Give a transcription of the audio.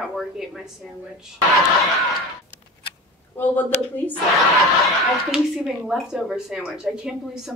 At work ate my sandwich. Well, what'd the police say? My Thanksgiving leftover sandwich. I can't believe some.